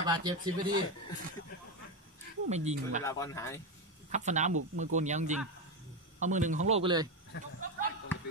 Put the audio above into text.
บาดเจ็บ10 นาที ไม่ยิงว่ะ เวลาบอลหาย ทับสนามบุกมือโกเหนียวจริง เอามือหนึ่งของโลกไปเลย ต้องไปซื้อ